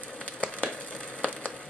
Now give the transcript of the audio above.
(no speech)